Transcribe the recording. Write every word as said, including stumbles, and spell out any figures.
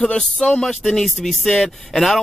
So there's so much that needs to be said, and I don't